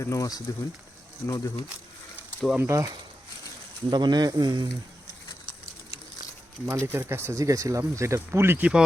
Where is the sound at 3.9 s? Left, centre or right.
Right.